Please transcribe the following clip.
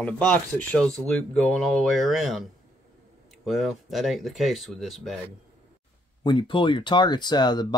On the box it shows the loop going all the way around. Well, that ain't the case with this bag. When you pull your targets out of the